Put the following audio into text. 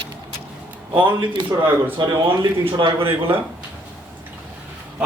Only 300 টাকা করে, sorry only 300 টাকা করে এগুলা।